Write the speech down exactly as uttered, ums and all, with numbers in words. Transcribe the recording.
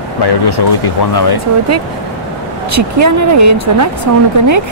Bai, hori oso goitik joan da, bai. Oso goitik. Txikian ere gehientsuenak, esango nuke nik.